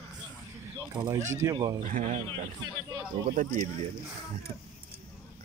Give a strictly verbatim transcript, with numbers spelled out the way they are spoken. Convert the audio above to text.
Kalaycı diye bağırıyor. He, o kadar diyebiliyor.